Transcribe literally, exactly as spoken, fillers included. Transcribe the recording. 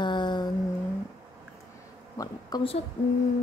Uh, bọn công suất.